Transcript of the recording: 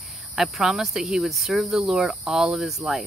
I promised that he would serve the Lord all of his life.